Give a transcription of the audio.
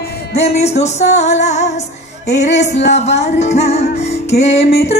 De mis dos alas, eres la barca que me